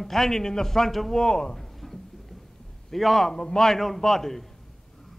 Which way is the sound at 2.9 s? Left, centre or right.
Centre.